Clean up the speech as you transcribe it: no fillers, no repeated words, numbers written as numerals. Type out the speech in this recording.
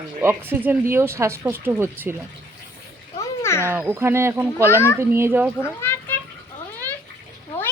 Oxygen দিয়েও শ্বাসকষ্ট হচ্ছিল। ওখানে এখন কল্যাণীতে নিয়ে যাওয়ার পরে।